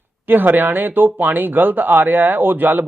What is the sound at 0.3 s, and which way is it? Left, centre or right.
Speech, right.